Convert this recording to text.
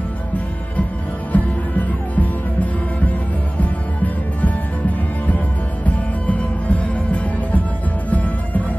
(no speech)